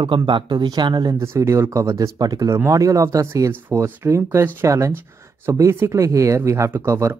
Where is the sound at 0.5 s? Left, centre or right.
Right.